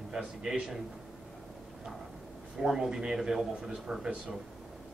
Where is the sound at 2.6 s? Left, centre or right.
Centre.